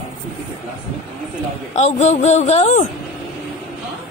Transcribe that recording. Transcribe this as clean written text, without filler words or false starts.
Oh, go, go, go.